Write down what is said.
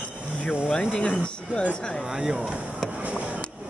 有啊，你点个很奇怪的菜。哪有？